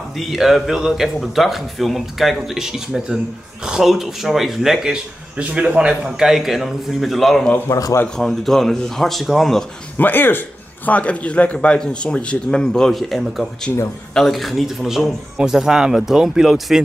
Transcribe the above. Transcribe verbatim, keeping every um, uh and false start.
Die uh, wilde dat ik even op het dak ging filmen om te kijken of er is iets met een goot of zo waar iets lek is. Dus we willen gewoon even gaan kijken en dan hoeven we niet met de ladder omhoog, maar dan gebruik ik gewoon de drone. Dus dat is hartstikke handig. Maar eerst ga ik eventjes lekker buiten in het zonnetje zitten met mijn broodje en mijn cappuccino. En lekker genieten van de zon. Jongens, daar gaan we. Dronepiloot Vincent.